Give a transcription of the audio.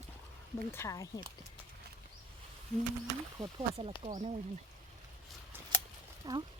เบิ่งขาเห็ด โพดโพสละกอเนาะ เอา